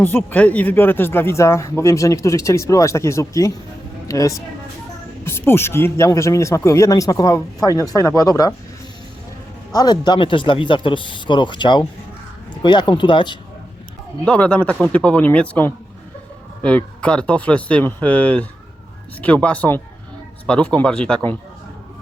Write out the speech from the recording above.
Zupkę i wybiorę też dla widza, bo wiem, że niektórzy chcieli spróbować takiej zupki z puszki. Ja mówię, że mi nie smakują. Jedna mi smakowała, fajna, fajna była, dobra. Ale damy też dla widza, który skoro chciał. Tylko jaką tu dać? Dobra, damy taką typowo niemiecką kartofle z tym, z kiełbasą, z parówką bardziej taką.